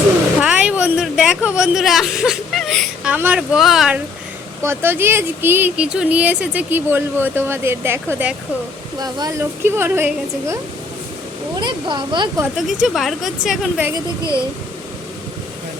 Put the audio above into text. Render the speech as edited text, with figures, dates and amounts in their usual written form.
ভাই বন্ধু, দেখো বন্ধুরা, আমার বর কত যে কি কিছু নিয়ে এসেছে, কি বলবো তোমাদের। দেখো দেখো, বাবা লক্ষ্মী বর হয়ে গেছে গো। ওরে বাবা, কত কিছু বার করছে এখন ব্যাগে থেকে।